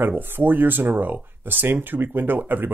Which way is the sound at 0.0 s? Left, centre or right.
Right.